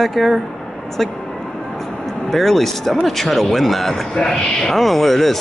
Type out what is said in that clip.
Back air? It's like barely. I'm going to try to win that. I don't know what it is.